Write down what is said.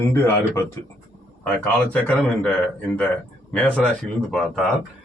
2, 6, 10 அது காலச்சக்கரம் என்ற இந்த மேசராசியிலிருந்து பார்த்தால்.